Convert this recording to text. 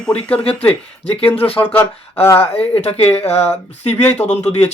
পরীক্ষার ক্ষেত্রে যে কেন্দ্র সরকার এটাকে সিবিআই তদন্ত দিয়েছে।